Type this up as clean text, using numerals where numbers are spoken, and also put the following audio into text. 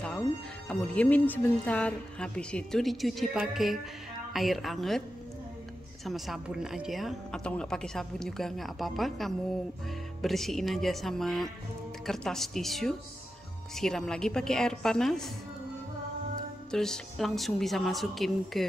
Kamu diemin sebentar, habis itu dicuci pakai air anget sama sabun aja, atau nggak pakai sabun juga nggak apa-apa. Kamu bersihin aja sama kertas tisu, siram lagi pakai air panas, terus langsung bisa masukin ke